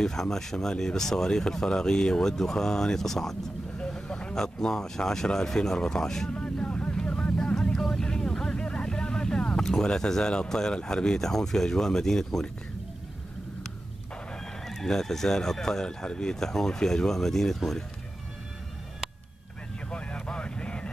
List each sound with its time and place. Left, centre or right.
0.0 s speech: centre
6.3 s vehicle: left
7.8 s vehicle: centre
10.5 s speech: centre
14.6 s speech: centre
19.9 s vehicle: left